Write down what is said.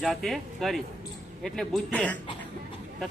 જાતે કરીશ. એટલે બુદ્ધે.